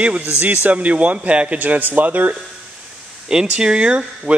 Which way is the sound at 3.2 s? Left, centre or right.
Centre.